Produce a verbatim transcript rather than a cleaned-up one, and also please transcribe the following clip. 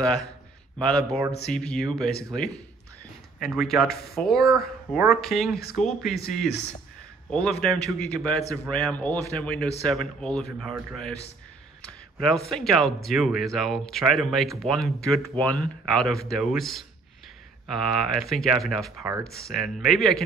The motherboard C P U basically. And we got four working school P Cs. All of them two gigabytes of RAM, all of them Windows seven, all of them hard drives. What I think I'll do is I'll try to make one good one out of those. Uh, I think I have enough parts, and maybe I can